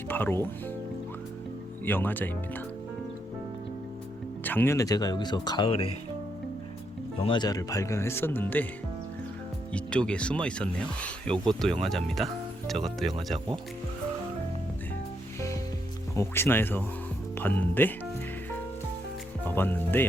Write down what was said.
바로 영아자입니다. 작년에 제가 여기서 가을에 영아자를 발견했었는데 이쪽에 숨어 있었네요. 요것도 영아자입니다. 저것도 영아자고. 네. 혹시나 해서 와봤는데.